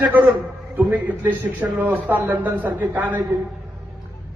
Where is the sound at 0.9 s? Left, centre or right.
Right.